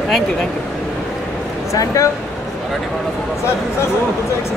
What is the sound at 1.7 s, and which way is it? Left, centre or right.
Speech, left.